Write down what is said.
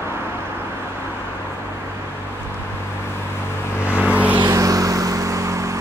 (no speech)